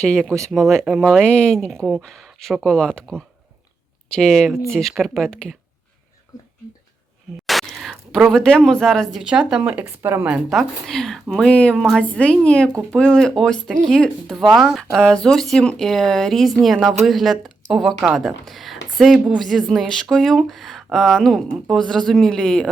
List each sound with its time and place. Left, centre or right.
0.0 s speech: centre
1.2 s speech: centre
7.4 s a sound: centre
8.3 s speech: centre
9.1 s speech: centre
9.8 s speech: right
10.5 s speech: centre